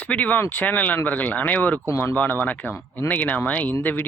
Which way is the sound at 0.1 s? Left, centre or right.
Left.